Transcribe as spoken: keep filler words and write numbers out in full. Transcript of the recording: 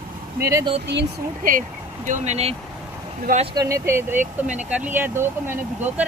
मेरे दो तीन सूट थे जो मैंने वॉश करने थे, एक तो मैंने कर लिया है, दो को मैंने भिगो कर।